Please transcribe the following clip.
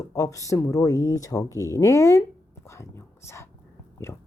없으므로 이 저기는 관형사. 이렇게.